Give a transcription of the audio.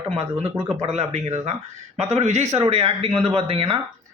அது வந்து கொடுக்கப்படலை அப்படிங்கிறது தான். மற்றபடி விஜய் சாருடைய ஆக்டிங் வந்து பார்த்தீங்கன்னா